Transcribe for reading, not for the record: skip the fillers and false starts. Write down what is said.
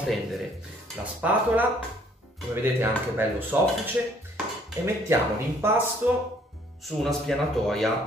Prendere la spatola, come vedete è anche bello soffice, e mettiamo l'impasto su una spianatoia.